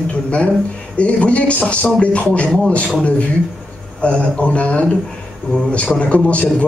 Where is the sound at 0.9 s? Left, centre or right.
Left.